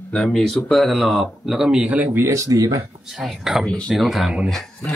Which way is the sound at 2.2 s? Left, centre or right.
Right.